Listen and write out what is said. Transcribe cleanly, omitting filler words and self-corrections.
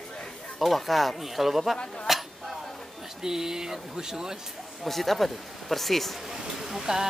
Oh, wakaf. Iya. Kalau Bapak? Masjid khusus. Masjid apa tuh? Persis. Bukan.